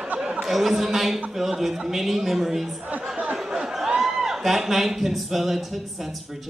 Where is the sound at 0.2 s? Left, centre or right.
Centre.